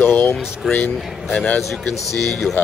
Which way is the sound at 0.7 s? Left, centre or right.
Left.